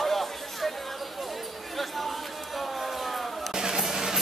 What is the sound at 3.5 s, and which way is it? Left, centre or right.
Music, right.